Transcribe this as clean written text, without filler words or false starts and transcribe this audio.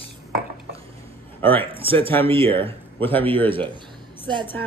All right, it's that time of year. What time of year is it? It's that time.